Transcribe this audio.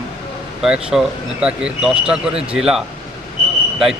কয়েকশো নেতাকে 10টা করে জেলা দায়িত্ব।